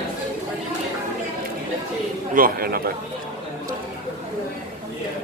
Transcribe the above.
Wah, enak ya.